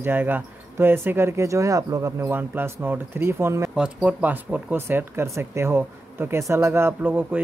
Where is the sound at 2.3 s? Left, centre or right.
Right.